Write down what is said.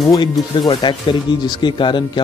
वो एक दूसरे को अटैक करेगी, जिसके कारण क्या